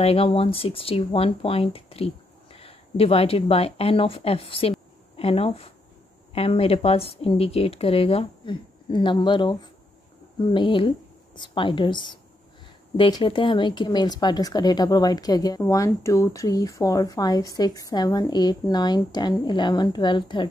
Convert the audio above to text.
आएगा 161.3 divided by N of F से। N of M मेरे पास इंडिकेट करेगा number of male spiders. देख लेते हैं हमें कि मेल स्पाइडर्स का डेटा प्रोवाइड किया गया। 1 2 3 4 5 6 7 8 9 10 11 12।